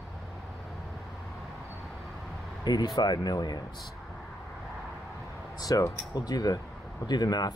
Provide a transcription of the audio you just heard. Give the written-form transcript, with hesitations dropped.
85 milliamps. So we'll do the math.